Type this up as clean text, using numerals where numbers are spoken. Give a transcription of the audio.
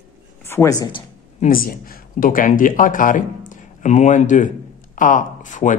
fois z. مزيان. Donc عندي a carré moins 2 a fois.